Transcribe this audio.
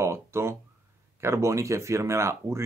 8, Carboni che firmerà un